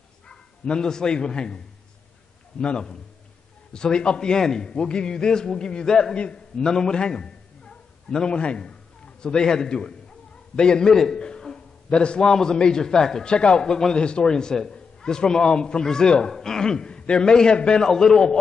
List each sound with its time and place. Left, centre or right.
0.3 s speech: centre
2.6 s a man's voice: centre